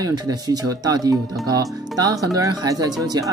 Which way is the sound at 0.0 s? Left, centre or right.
Centre.